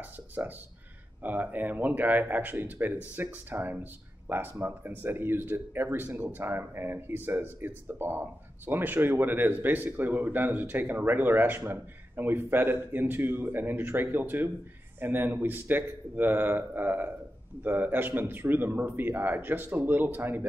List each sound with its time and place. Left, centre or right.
0.4 s speech: right